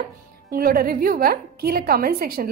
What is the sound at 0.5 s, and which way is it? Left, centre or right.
Speech, right.